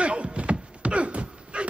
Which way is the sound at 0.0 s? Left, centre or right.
Right.